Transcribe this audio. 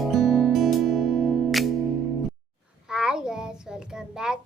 Hi guys, welcome back.